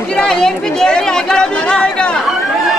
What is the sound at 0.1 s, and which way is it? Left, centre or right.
Chatter, centre.